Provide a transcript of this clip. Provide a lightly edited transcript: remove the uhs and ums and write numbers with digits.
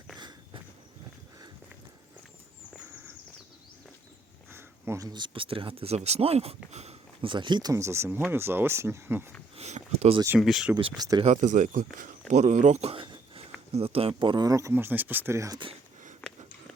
Можна спостерігати за весною, за літом, за зимою, за осінь. Ну, хто за чим більше любить спостерігати, за якою порою року, за тою порою року можна і спостерігати.